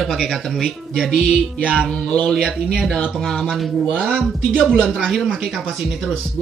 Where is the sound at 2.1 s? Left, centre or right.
Centre.